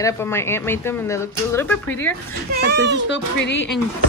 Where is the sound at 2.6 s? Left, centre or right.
Right.